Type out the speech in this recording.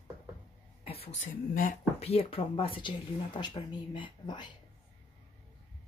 E fusim me u pjek, pra mbasi që e lyna tash përmi me vaj.